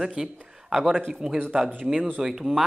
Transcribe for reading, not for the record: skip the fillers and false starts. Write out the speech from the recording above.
Aqui. Agora aqui com o resultado de menos 8 mais